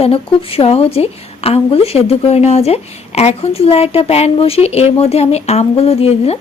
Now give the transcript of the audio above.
যেন খুব সহজেই আমগুলো সেদ্ধ করে নেওয়া যায়। এখন চুলায় একটা প্যান বসিয়ে এর মধ্যে আমি আমগুলো দিয়ে দিলাম।